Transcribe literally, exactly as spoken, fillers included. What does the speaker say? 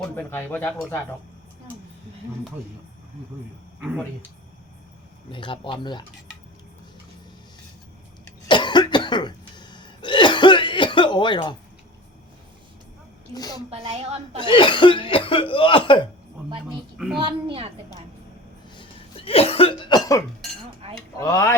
คนเป็นไข่บ่จักรสชาติดอก มันพอดีมันพอดี พอดี นี่ครับออมเนื้อ โอ้ยเนาะ กินต้มปลาไหลอ้อมปลาไหล บัดนี้กินอ้อมเนี่ยแต่บัด เอาไอ้ โอ้ย